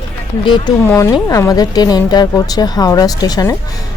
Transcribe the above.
Day 2 morning আমাদের train enter করছে হাওড়া স্টেশনে।